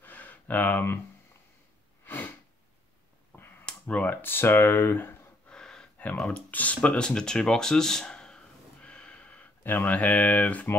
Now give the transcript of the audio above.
Right, so I would split this into two boxes, and I'm going to have